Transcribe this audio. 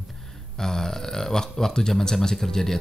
Waktu zaman saya masih kerja di